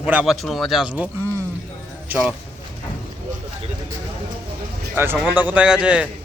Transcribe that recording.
পরে আবার চুনো মাছে আসবো। চলো। আর স্বপনদা কোথায় গেছে?